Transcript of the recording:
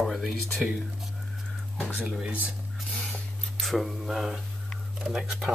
Borrow these two auxiliaries from the NexPower